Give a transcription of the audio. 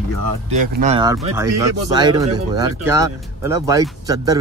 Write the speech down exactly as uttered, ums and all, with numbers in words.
यार देखना यार भाई साहब, साइड में देखो यार, क्या मतलब वाइट चद्दर।